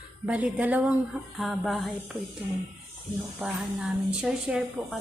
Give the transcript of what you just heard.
Bali, dalawang bahay po itong inuupahan namin. Share-share po kami.